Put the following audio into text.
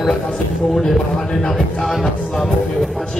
I see through the morning, I put on a slap on me.